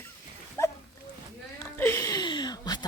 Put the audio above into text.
Oh,